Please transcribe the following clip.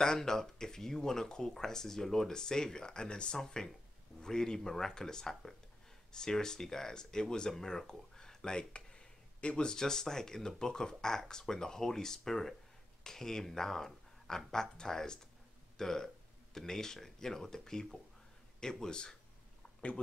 Stand up if you want to call Christ as your Lord and Savior. And then something really miraculous happened. Seriously, guys, it was a miracle. Like, it was just like in the book of Acts when the Holy Spirit came down and baptized the nation, the people. It was